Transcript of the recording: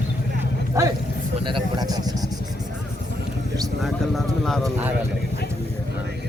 ಮೊನ್ನೆ ಕೊಡಕ್ಕೆ. ನಾಲ್ಕಲ್ಲ ಆದ್ಮೇಲೆ ಆರಲ್ಲ. ಆರಲ್ಲ.